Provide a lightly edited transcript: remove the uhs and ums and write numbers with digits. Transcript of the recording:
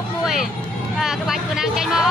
មួយ ក្បាច់ពូណាងចេញមក។